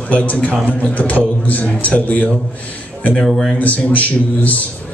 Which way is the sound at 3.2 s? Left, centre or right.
Centre.